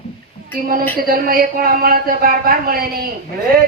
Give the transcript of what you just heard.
की मनुष्य जन्म एक वेळा मळच, बार बार मळेनी।